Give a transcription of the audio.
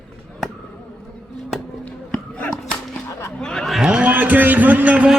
Oh, again, wonderful.